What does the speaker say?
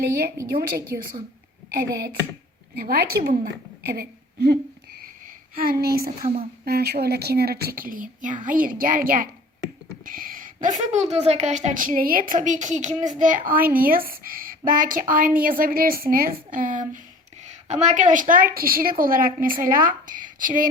Çileği video mu çekiyorsun? Evet. Ne var ki bunda? Evet. Ha neyse tamam. Ben şöyle kenara çekileyim. Ya hayır, gel gel. Nasıl buldunuz arkadaşlar Çileği? Tabii ki ikimiz de aynıyız. Belki aynı yazabilirsiniz. Ama arkadaşlar kişilik olarak mesela Çileğin